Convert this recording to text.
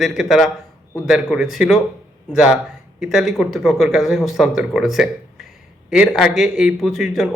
তারা উদ্ধার করেছিল, যা ইতালি কর্তৃপক্ষের কাছে হস্তান্তর করেছে। এর আগে এই 25 জন।